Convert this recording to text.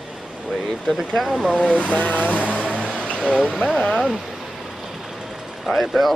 Wave to the camera, old man. Old man. Hi, Bill.